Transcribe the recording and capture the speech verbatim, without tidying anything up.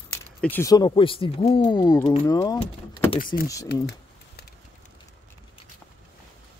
E ci sono questi guru, no? E si,